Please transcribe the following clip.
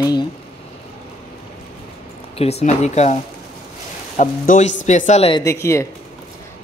नहीं है कृष्णा जी का। अब दो स्पेशल है, देखिए।